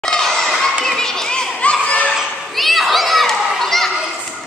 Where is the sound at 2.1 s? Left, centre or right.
Centre.